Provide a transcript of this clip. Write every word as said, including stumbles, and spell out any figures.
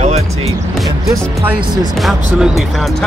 And this place is absolutely fantastic.